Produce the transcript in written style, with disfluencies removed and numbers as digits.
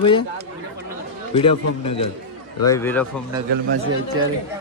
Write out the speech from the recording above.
ભૈયા, વીરાફોમ નગર. ભાઈ, વીરાફોમ નગરમાં છે અત્યારે.